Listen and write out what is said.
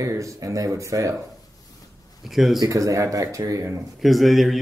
And they would fail. Because they had bacteria in them. Because they're